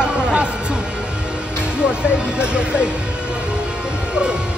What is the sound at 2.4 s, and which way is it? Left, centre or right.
Speech, right.